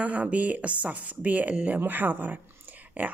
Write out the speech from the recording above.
بالصف بالمحاضرة.